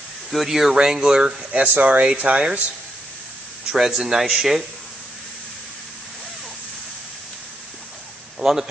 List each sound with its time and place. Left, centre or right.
0.3 s speech: centre
1.6 s speech: right
3.7 s speech: centre
8.4 s a sound: centre